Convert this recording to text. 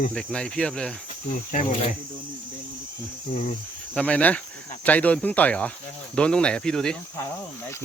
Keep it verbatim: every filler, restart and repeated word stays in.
เหล็กในเพียบเลย อืมใช่หมดเลย อืม ทำไมนะ ใจโดนพึ่งต่อยเหรอ โดนตรงไหนอะพี่ดูดิ